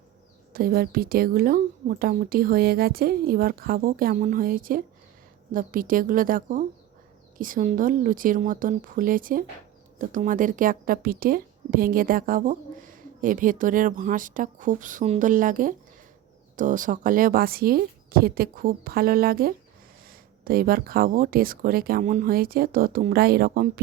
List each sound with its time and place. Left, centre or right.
0.5 s a woman's voice: right